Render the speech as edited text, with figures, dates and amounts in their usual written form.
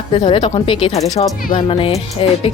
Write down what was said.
ধরে তখন পেকে থাকে সব, মানে পেকে।